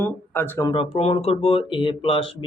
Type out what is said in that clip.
আজকে আমরা প্রমাণ করব এ প্লাস বি।